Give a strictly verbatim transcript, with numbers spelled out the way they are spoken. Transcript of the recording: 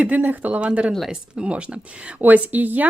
Єдине, хто Lavender and Lace можна. Ось, і я.